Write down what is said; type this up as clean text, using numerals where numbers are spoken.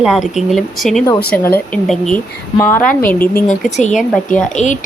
ആർക്കെങ്കിലും ശനിദോഷങ്ങൾ ഉണ്ടെങ്കിൽ മാറാൻ വേണ്ടി നിങ്ങൾക്ക് ചെയ്യാൻ പറ്റിയ ഏറ്റവും